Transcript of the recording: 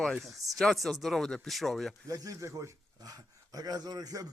Щастя, здоров'я, пішов я. Який ти хочеш? АК-47.